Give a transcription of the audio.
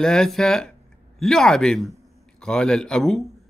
لعب. قال الأب: